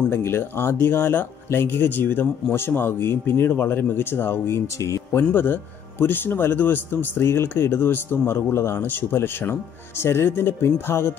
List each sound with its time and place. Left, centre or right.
0.1 s speech: left
4.7 s speech: left
5.1 s speech: left